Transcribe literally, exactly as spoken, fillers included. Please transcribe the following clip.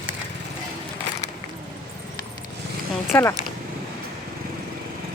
हं, चला.